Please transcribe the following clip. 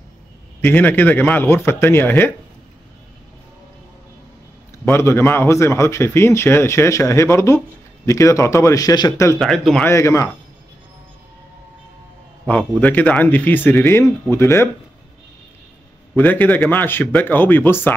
دي هنا كده يا جماعة الغرفة الثانية اهي برضو يا جماعة اهو زي ما حضراتكم شايفين شاشة اهي برضو. دي كده تعتبر الشاشة الثالثة، عدوا معايا يا جماعة اهو. وده كده عندي فيه سريرين ودولاب. وده كده يا جماعة الشباك اهو بيبص.